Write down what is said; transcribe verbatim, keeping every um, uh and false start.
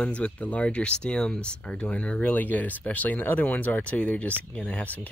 Ones with the larger stems are doing really good, especially, and the other ones are too. They're just gonna have some